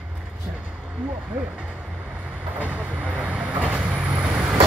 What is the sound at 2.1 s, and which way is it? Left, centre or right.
Vehicle, right.